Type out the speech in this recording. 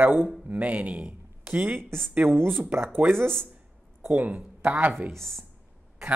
O many, que eu uso para coisas contáveis.